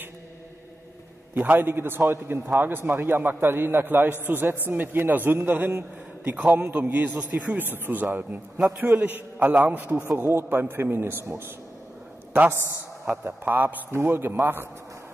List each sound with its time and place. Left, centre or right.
1.3 s a man's voice: right
9.5 s a man's voice: right
10.1 s a man's voice: right
13.2 s a man's voice: right
13.9 s a man's voice: right